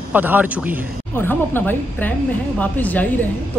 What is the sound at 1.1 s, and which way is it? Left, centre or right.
Speech, centre.